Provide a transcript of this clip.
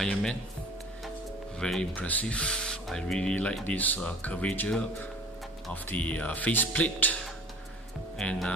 Iron Man. Very impressive. I really like this curvature of the faceplate, and